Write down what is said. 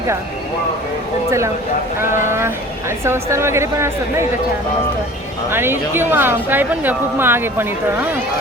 का? तर चला, आणि संस्थान वगैरे पण असतात ना इथं छान मस्त. आणि किंवा काही पण घ्या, खूप महाग आहे पण इथं. हां.